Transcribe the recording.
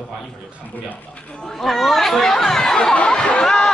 话，一会儿就看不了了。